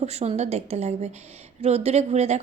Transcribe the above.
খুব সুন্দর দেখতে লাগবে। রোদ্দুরে ঘুরে দেখো।